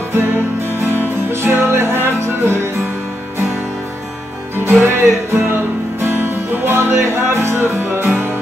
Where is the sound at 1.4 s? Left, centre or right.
Right.